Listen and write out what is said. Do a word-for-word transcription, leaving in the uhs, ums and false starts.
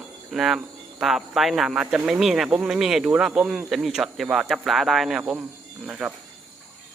นะภาพใต้น้ำอาจจะไม่มีนะผมไม่มีให้ดูนะผมจะมีช็อตที่ว่าจับปลาได้นะครับผมนะครับ